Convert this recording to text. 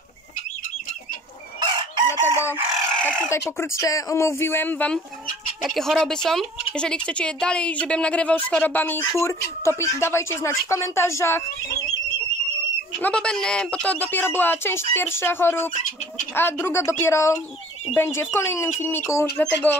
Dlatego tak tutaj pokrótce omówiłem wam, jakie choroby są. Jeżeli chcecie dalej, żebym nagrywał z chorobami kur, to dawajcie znać w komentarzach. No bo to dopiero była część pierwsza chorób, a druga dopiero będzie w kolejnym filmiku, dlatego.